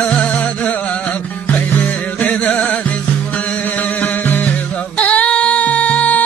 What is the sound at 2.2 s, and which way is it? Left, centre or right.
Music, left.